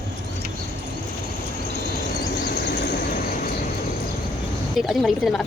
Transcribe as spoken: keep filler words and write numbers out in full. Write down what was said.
આજે મારા યુટ્યુબ ચેનલમાં.